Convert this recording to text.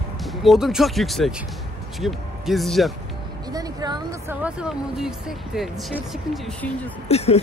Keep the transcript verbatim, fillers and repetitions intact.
Modum çok yüksek. Çünkü gezeceğim. İnan ikramın da sabah sabah modu yüksekti. Dışarı çıkınca üşüyünce.